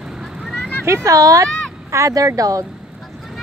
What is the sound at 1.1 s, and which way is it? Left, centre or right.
Speech, right.